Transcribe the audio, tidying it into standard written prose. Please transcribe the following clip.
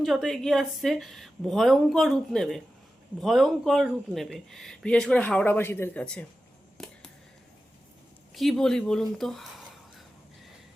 যত এগিয়ে আসছে ভয়ঙ্কর রূপ নেবে, ভয়ঙ্কর রূপ নেবে, বিশেষ করে হাওড়াবাসীদের কাছে। কি বলি বলুন তো?